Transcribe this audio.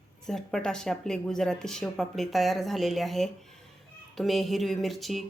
झटपट अशी आपली गुजराती शेवपापडी तयार झालेली आहे. तुम्ही हिरवी मिरची.